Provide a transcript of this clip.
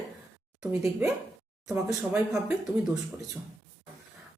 তুমি দেখবে তোমাকে সবাই ভাববে তুমি দোষ করেছো।